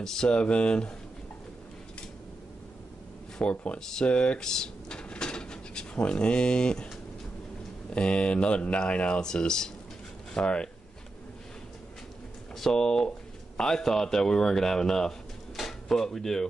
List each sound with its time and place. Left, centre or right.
0.3 s speech: left
3.4 s speech: left
4.4 s drawer open or close: centre
5.9 s speech: left
7.9 s speech: left
9.2 s speech: centre
12.5 s speech: centre
15.5 s drawer open or close: centre